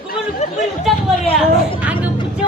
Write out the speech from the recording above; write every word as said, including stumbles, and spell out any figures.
குமரி குமரி விட்டாங்க பாரு. அங்க குச்ச.